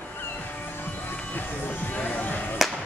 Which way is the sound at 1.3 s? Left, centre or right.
Left.